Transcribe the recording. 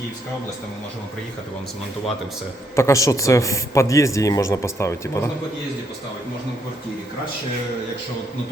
Київська область, то ми можемо приїхати вам змонтувати все. Так а що, це в під'їзді її можна поставити, типу, да? Можна в під'їзді поставити, можна в квартирі. Краще, якщо, ну,